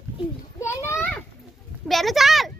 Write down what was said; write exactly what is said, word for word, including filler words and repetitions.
બેનો ચાલ.